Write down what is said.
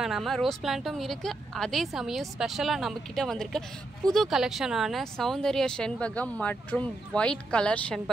நாம ரோஸ் பிளான்ட்டும் இருக்குது. அதே சமயம் ஸ்பெஷலாக நம்மக்கிட்ட வந்திருக்க புது கலெக்ஷனான சௌந்தர்ய செண்பகம் மற்றும் ஒயிட் கலர் செண்பகம்.